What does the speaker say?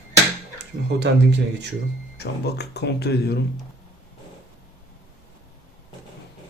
Şimdi hot end'inkine geçiyorum. Şu an bak, kontrol ediyorum.